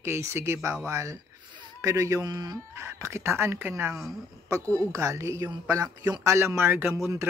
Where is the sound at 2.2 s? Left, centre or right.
Right.